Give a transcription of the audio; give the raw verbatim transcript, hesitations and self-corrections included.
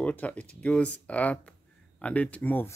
Water, it goes up and it moves.